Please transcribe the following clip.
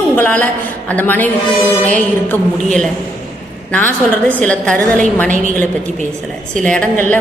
உங்களால் அந்த மனைவிக்கு உறுதுணையாக இருக்க முடியலை? நான் சொல்கிறது சில தருதலை மனைவிகளை பற்றி பேசலை. சில இடங்கள்ல.